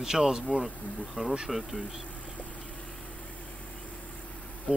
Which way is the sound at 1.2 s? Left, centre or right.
Right.